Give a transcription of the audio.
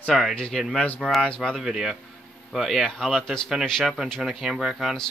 Sorry, just getting mesmerized by the video. But yeah, I'll let this finish up and turn the camera back on as